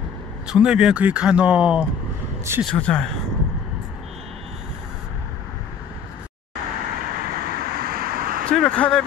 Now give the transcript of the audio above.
从那边可以看到汽车站。这边看那。